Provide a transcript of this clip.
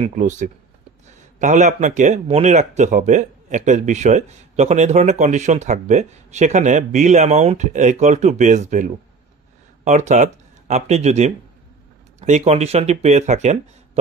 Inclusive. তাহলে আপনাকে মনে রাখতে হবে একটা বিষয়, যখন এ ধরনের কন্ডিশন থাকবে সেখানে bill amount equal to base value, অর্থাৎ আপনি যদি এই কন্ডিশনটি পেয়ে থাকেন।